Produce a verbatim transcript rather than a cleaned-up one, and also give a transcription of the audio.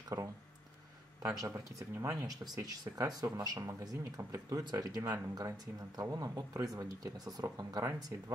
Ру. Также обратите внимание, что все часы Casio в нашем магазине комплектуются оригинальным гарантийным талоном от производителя со сроком гарантии два.